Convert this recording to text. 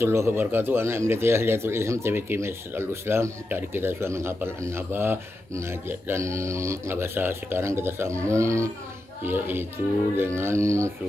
Warahmatullahi wabarakatuh. Anak MDT Hidayatul Islam TPQ Masjid Al-Islam. Tadi kita sudah menghafal An-Naba dan Abasa. Sekarang kita sambung yaitu dengan